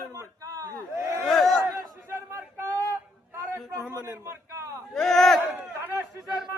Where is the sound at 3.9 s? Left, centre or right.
Left.